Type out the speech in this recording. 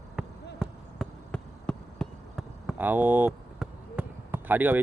아홉. 다리가 왜.